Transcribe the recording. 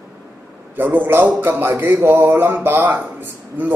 由6樓夾埋幾個 number 五六。